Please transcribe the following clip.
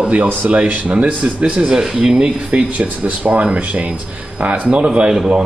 The oscillation, and this is a unique feature to the Spyner machines. It's not available on